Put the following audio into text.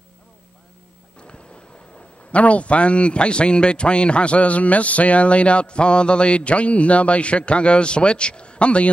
The Rolf and pacing between horses, Missy lead out for the lead, joined now by Chicago Switch. On the